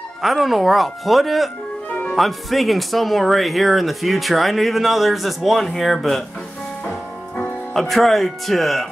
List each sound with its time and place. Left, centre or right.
0.2 s speech: centre
6.8 s music: left
7.7 s speech: centre